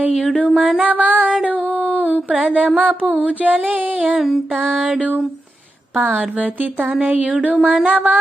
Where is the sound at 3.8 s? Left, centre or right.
Right.